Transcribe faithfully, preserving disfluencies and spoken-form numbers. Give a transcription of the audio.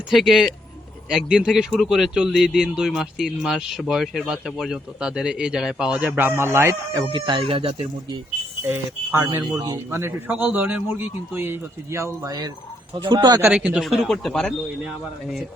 থেকে একদিন থেকে শুরু করে চল্লিশ দিন, দুই মাস, তিন মাস বয়সের বাচ্চা পর্যন্ত তাদের এই জায়গায় পাওয়া যায়। ব্রাহ্মা লাইট এবং কি টাইগার জাতের মুরগি, ফার্মের মুরগি, মানে সকল ধরনের মুরগি কিন্তু এই হচ্ছে জিয়াউল ভাইয়ের ছোট আকারে কিন্তু শুরু করতে পারেন।